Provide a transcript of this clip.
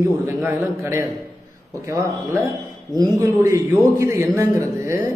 ஒரு வெங்காயம்லாம் கிடையாது. ஓகேவா? அதனால உங்களுடைய யோகிதை என்னங்கிறது.